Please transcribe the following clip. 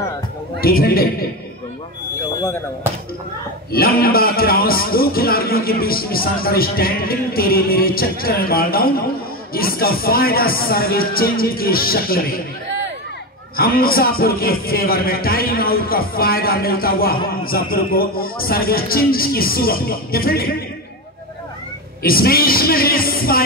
Defending लंबा cross, दो खिलाड़ियों के बीच में शानदार स्टैंडिंग, तेरे मेरे चक्कर में बॉल डाउन, जिसका फायदा सर्विस चेंज की शक्ल में हमजापुर के फेवर में। टाइम आउट का फायदा मिलता हुआ हमजापुर को सर्विस चेंज की सूरत में। डिफेंडिंग इस बीच में।